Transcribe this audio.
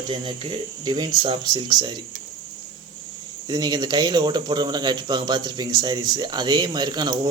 எனக்கு divine soft silk saree. இது நீங்கள் இந்த கையில் ஓட்டை போடுற மாதிரிலாம் காட்டிருப்பாங்க, பார்த்துருப்பீங்க சாரீஸு. அதே மாதிரி இருக்கும். ஆனால்.